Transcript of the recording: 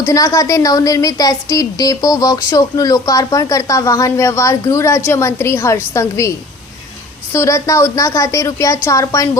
ઉધના ખાતે નવનિર્મિત ST depot વર્કશોપનું લોકાર્પણ કરતા વાહન વ્યવહાર ગૃહ રાજ્યમંત્રી હર્ષ સંઘવી. સુરતના ઉધના ખાતે રૂપિયા 4.